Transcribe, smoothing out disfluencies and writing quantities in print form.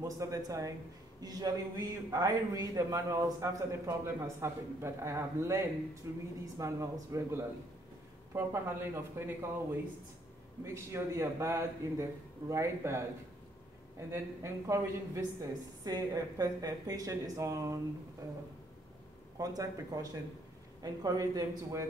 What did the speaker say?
Most of the time. Usually I read the manuals after the problem has happened, but I have learned to read these manuals regularly. Proper handling of clinical waste, make sure they are bagged in the right bag, and then encouraging visitors. Say a patient is on contact precaution, encourage them to wear